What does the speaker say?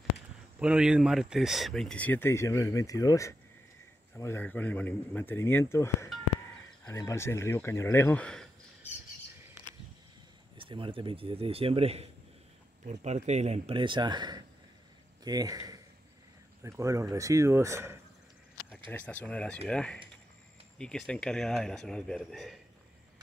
Bueno, hoy es martes 27 de diciembre de 2022. Estamos acá con el mantenimiento al embalse del río Cañaveralejo. Este martes 27 de diciembre, por parte de la empresa que recoge los residuos acá en esta zona de la ciudad y que está encargada de las zonas verdes.